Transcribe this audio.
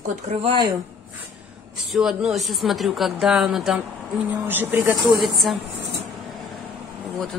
Открываю. Все одно, все смотрю, когда оно там у меня уже приготовится. Вот.